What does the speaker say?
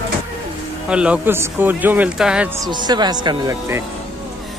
और लोकल्स को जो मिलता है उससे बहस करने लगते हैं।